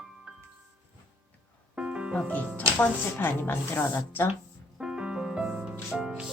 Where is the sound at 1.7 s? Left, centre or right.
Right.